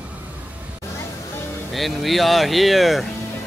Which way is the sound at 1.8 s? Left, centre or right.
Centre.